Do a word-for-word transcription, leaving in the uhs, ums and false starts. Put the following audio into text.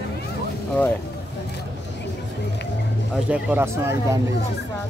Olha. As decorações aí da mesa.